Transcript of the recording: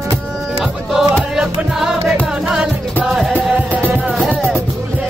अब तो हर अपना बेगाना लगता है।